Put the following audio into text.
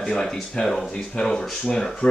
Be like these pedals. These pedals are Schwinn or